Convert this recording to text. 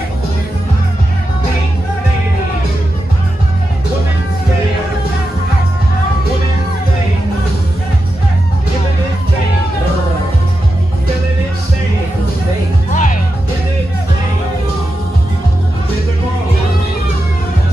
Pink lady. Woman's face. Woman's face. Giving it face. Feeling it face. Right. Is it face? Is it wrong?